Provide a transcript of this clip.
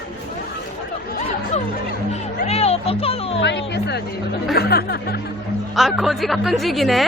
에 어떡하노? 빨리 피했어야지. 아, 거지가 끈질기네.